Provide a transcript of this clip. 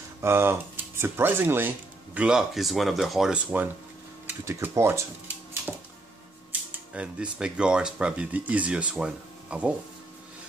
Surprisingly, Glock is one of the hardest one to take apart. And this MecGar is probably the easiest one of all.